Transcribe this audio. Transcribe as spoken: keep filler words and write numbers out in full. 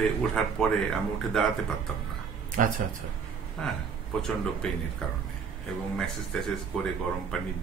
ওঠার পরে আমি উঠে দাঁড়াতে পারতাম না। আচ্ছা আচ্ছা। হ্যাঁ, প্রচন্ড পেইনের কারণে, এবং ম্যাসেজ ট্যাসেজ করে গরম পানি।